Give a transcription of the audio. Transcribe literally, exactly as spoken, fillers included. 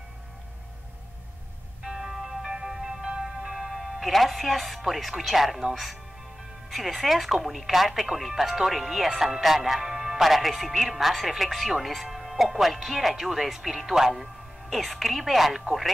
Gracias por escucharnos. Si deseas comunicarte con el pastor Elías Santana para recibir más reflexiones o cualquier ayuda espiritual, escribe al correo.